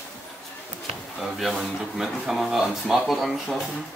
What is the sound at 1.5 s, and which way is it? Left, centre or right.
Speech, centre.